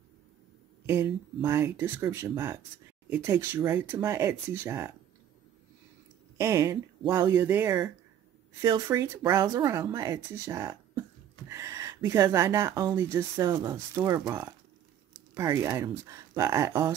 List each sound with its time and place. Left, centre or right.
0.8 s speech: centre
6.3 s speech: centre